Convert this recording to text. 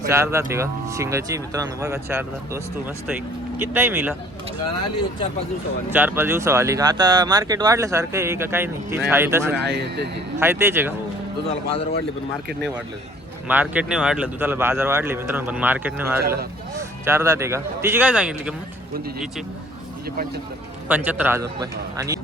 चार दात आहे का शिंगाची मित्रांनो? बघा, चार दात, वस्तू मस्त आहे. किती टाइम येईल? आली 4-5 दिवसावाली. 4-5 दिवसावाली का? आता मार्केट वाढल्यासारखं आहे का काही नाही? तीच आहे तसंच? आहे त्याची. आहे तेच आहे का? दुधाला बाजार वाढले पण मार्केट नाही वाढलं. मार्केट नाही वाढलं, दुधाला बाजार वाढले मित्रांनो, पण मार्केट नाही वाढलं. चार दात आहे का? तिची काय सांगितली किंमत? कोणती? हिची. तिचे 75. 75,000 रुपये. आणि